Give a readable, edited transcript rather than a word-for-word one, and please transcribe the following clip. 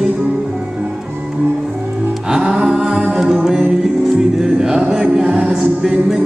I know the way you treated other guys you've been with.